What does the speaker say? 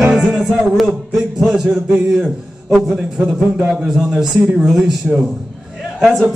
And it's our real big pleasure to be here opening for the Boondogglers on their CD release show. As a